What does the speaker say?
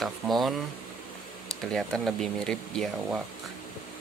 Tafmon kelihatan lebih mirip biawak.